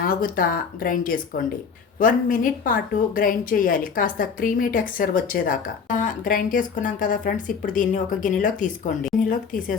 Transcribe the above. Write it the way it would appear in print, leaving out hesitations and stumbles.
ఆగుతా grind చేసుకోండి. 1 minute పాటు grind చేయాలి, కాస్త క్రీమీ టెక్స్చర్ వచ్చేదాకా. గ్రైండ్ చేసుకున్నాం కదా ఫ్రెండ్స్, ఇప్పుడు దీన్ని ఒక గిన్నెలోకి తీసుకోండి. గిన్నెలోకి.